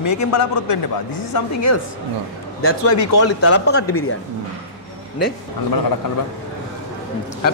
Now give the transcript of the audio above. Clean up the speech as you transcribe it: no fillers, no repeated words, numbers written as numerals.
මේකෙන් බලාපොරොත්තු වෙන්න එපා. This is something else. That's why we call it Thalappakatti biryani. නේ? අන්න බලන්න කඩක් කන්න බලන්න.